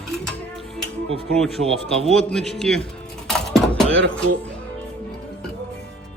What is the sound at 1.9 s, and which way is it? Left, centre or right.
Speech, centre.